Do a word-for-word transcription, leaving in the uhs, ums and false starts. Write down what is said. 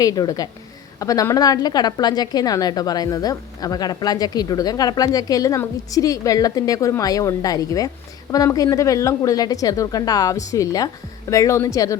ഇട്ട് കൊടുക്കാൻ. അപ്പോൾ നമ്മുടെ നാട്ടിൽ കടപ്ലാൻ ചക്ക എന്നാണ് കേട്ടോ പറയുന്നത്. അപ്പോൾ കടപ്ലാൻ ചക്ക ഇട്ട് കൊടുക്കാം. കടപ്ലാൻ ചക്കയിൽ നമുക്ക് ഇച്ചിരി വെള്ളത്തിന്റെയൊക്കെ ഒരു മയം ഉണ്ടായിരിക്കുവേ. അപ്പോൾ നമുക്ക് ഇന്നത്തെ വെള്ളം കൂടുതലായിട്ട് ചേർത്ത് കൊടുക്കേണ്ട ആവശ്യമില്ല. വെള്ളമൊന്നും ചേർത്ത്.